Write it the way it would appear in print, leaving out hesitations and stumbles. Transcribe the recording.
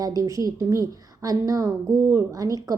या दिवशी तुम्ही अन्न, गूळ आणि.